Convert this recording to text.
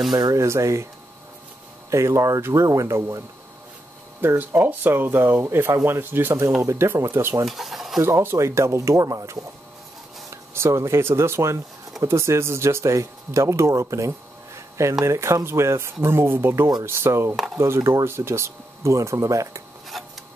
There is a large rear window one. There's also, though, if I wanted to do something a little bit different with this one, there's also a double door module. So in the case of this one, what this is is just a double door opening, and then it comes with removable doors. So those are doors that just glue in from the back.